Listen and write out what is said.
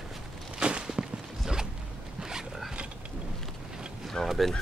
So I've been